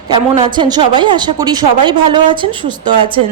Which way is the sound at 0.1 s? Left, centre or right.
Centre.